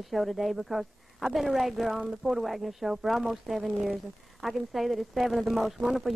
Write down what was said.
Show today because I've been a regular on the Porter Wagoner Show for almost 7 years, and I can say that it's 7 of the most wonderful